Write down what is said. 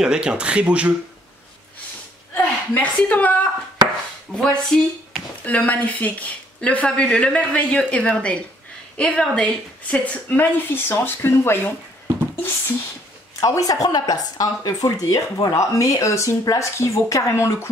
Avec un très beau jeu. Merci Thomas. Voici le magnifique, le fabuleux, le merveilleux Everdell. Everdell, cette magnificence que nous voyons ici. Alors oui, ça prend de la place, hein, faut le dire, voilà, mais c'est une place qui vaut carrément le coup.